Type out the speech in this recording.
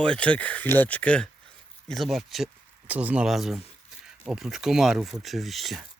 Kawałeczek, chwileczkę i zobaczcie, co znalazłem. Oprócz komarów oczywiście.